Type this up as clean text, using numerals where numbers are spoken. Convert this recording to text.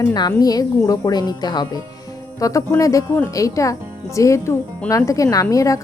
নামিয়ে গুঁড়ো করে নিতে হবে। ততক্ষণে দেখুন এইটা যেহেতু উনান থেকে নামিয়ে রাখা।